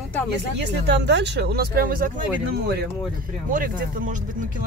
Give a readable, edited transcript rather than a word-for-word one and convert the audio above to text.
Ну, там если там дальше, у нас прямо из окна видно море. Море прямо, море где-то, может быть, на километр.